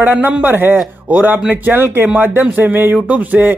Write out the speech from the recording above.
बड़ा नंबर है और अपने चैनल के माध्यम से मैं यूट्यूब से।